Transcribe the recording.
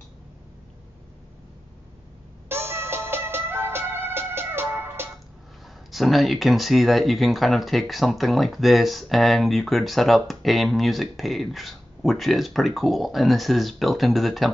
So now you can see that you can kind of take something like this and you could set up a music page, which is pretty cool. And this is built into the template.